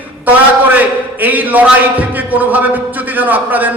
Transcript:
দয়া করে এই লড়াই থেকে কোনোভাবে বিচ্যুতি যেন আপনাদের।